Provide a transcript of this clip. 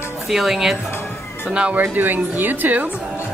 Feeling it. So now we're doing YouTube.